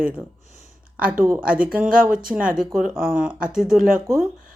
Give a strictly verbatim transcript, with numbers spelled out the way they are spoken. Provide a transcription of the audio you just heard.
అటు అధికంగా వచ్చిన అధికు అతిథులకు.